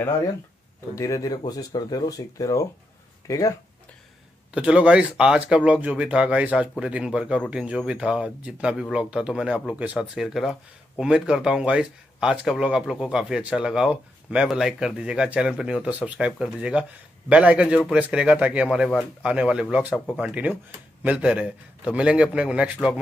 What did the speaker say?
है ना आर्यन? तो धीरे धीरे कोशिश करते रहो, सीखते रहो, ठीक है। तो चलो गाइस, आज का ब्लॉग जो भी था गाइस, आज पूरे दिन भर का रूटीन जो भी था, जितना भी ब्लॉग था तो मैंने आप लोग के साथ शेयर करा। उम्मीद करता हूँ गाइस आज का ब्लॉग आप लोग को काफी अच्छा लगा हो। मैं लाइक कर दीजिएगा, चैनल पर नहीं हो तो सब्सक्राइब कर दीजिएगा, बेल आइकन जरूर प्रेस करेगा ताकि हमारे आने वाले ब्लॉग्स आपको कंटिन्यू मिलते रहे। तो मिलेंगे अपने नेक्स्ट ब्लॉग में।